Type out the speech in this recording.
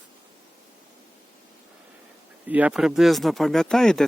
Я приблизно пам'ятаю, де.